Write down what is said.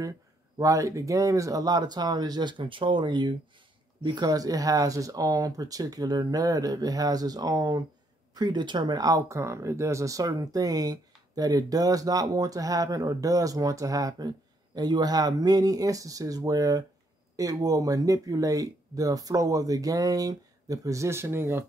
Right? The game is a lot of times is just controlling you because it has its own particular narrative. It has its own predetermined outcome. There's a certain thing that it does not want to happen or does want to happen. And you will have many instances where it will manipulate the flow of the game, the positioning of